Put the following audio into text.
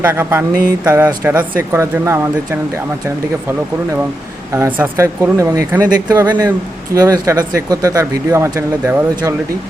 টাকা পাননি তারা স্ট্যাটাস চেক করার জন্য আমার চ্যানেলটিকে ফলো করুন এবং সাবস্ক্রাইব করুন। এবং এখানে দেখতে পাবেন কীভাবে স্ট্যাটাস চেক করতে হয়, তার ভিডিও আমার চ্যানেলে দেওয়া রয়েছে অলরেডি।